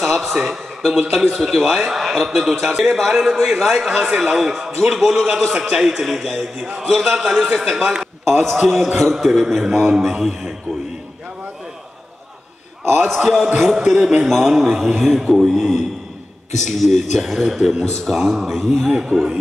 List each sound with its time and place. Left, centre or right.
0.0 s a man's voice: centre
7.1 s a man's voice: centre
7.8 s a man's voice: centre
8.3 s a man's voice: centre
13.1 s a man's voice: centre
13.9 s a man's voice: centre
14.2 s a man's voice: centre